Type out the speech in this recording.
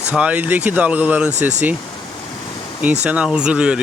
Sahildeki dalgaların sesi insana huzur veriyor.